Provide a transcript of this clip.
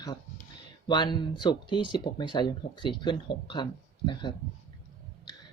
ครับ วันศุกร์ที่ 16 เมษายน 64 ขึ้น 6 ค่ำนะครับ